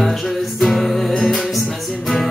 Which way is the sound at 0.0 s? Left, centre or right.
Centre.